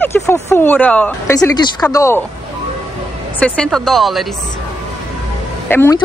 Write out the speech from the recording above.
Que fofura! Esse liquidificador. 60 dólares. É muito